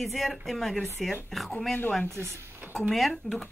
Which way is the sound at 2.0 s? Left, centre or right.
Right.